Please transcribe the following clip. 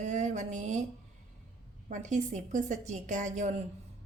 ย วันนี้ วันที่ 10 พฤศจิกายน